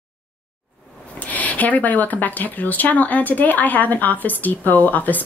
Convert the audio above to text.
Hey everybody, welcome back to Hector Jewel's channel, and today I have an Office Depot Office